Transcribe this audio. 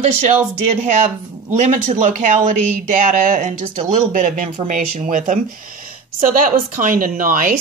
The shells did have limited locality data and just a little bit of information with them. So that was kind of nice.